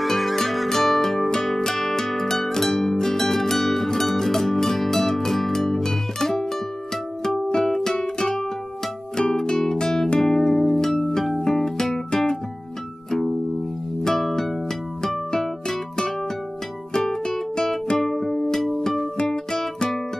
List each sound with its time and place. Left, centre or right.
0.0 s music: centre
14.0 s music: centre
19.1 s music: centre